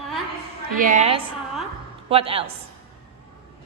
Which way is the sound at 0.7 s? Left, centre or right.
Right.